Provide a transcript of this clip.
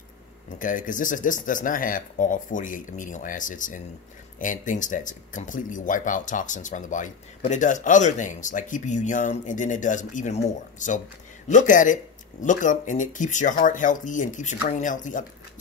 Okay, because this does not have all 48 amino acids and things that completely wipe out toxins from the body. But it does other things like keeping you young, and then it does even more. So look at it, look up, and it keeps your heart healthy and keeps your brain healthy up.